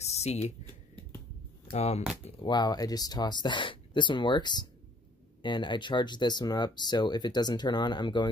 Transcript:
Wow, I just tossed that. This one works, and I charged this one up, so if it doesn't turn on, I'm going